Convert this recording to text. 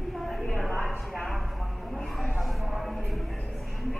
Ia lá, tirava.